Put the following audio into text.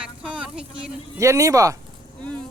ทอดให้กิน เย็นนี้บ่ อืม